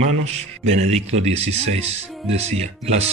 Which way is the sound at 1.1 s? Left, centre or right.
Centre.